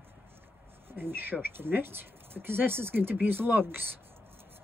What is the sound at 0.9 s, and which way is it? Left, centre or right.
Speech, right.